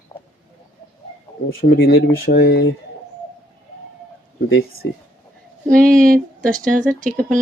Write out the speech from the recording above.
অবশ্য আমি ঋণের বিষয়ে দেখছি। আমি 10,000 টাকা।